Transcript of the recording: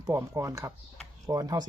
ป้อมก่อนครับก่อนเฮาสิ